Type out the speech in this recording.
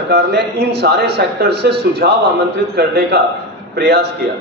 सरकार ने इन सारे सेक्टर से सुझाव आमंत्रित करने का प्रयास किया।